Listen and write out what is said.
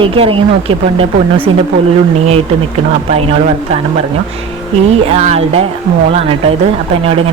ഇറങ്ങി നോക്കിയപ്പോൾ ഉണ്ട് പൊന്നൂസിന്റെ പോലൊരു ഉണ്ണിയായിട്ട് നിൽക്കണു. അപ്പോൾ അതിനോട് വർത്തമാനം പറഞ്ഞു. ഈ ആളുടെ മോളാണ് കേട്ടോ ഇത്. അപ്പോൾ എന്നോട് ഇങ്ങനെ